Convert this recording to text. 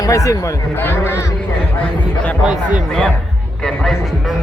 ไฟซิ่งบ่นี่ แกงไฟซิ่งเนาะ แกงไฟซิ่งหนึ่ง